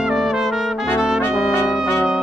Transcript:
(no speech)